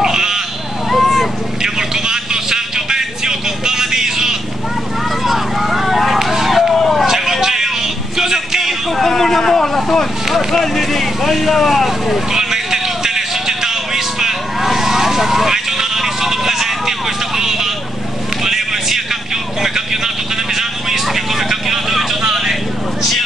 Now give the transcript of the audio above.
Ora diamo il comando Sergio Benzio con Paradiso, c'è Ruggero Cosentino. Come una molla, togli lì, vai avanti. Attualmente tutte le società UISP regionali sono presenti a questa prova, valevole sia come campionato canavesano UISP che come campionato regionale, sia